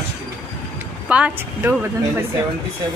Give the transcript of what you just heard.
5 kilo वजन बढ़ गया। 77।